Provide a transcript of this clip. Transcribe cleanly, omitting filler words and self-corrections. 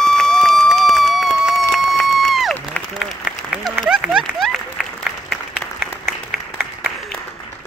No to emocje.